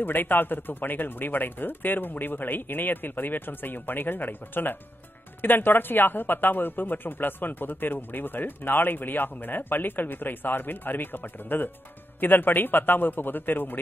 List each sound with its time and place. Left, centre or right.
0.0 s speech: left